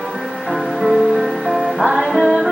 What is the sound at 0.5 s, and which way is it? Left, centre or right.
Music, centre.